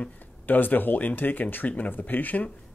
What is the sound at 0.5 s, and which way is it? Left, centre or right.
Speech, left.